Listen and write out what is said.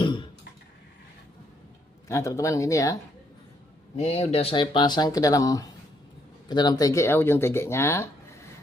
Nah teman-teman, ini ya. Ini udah saya pasang ke dalam TG ya, ujung TG-nya.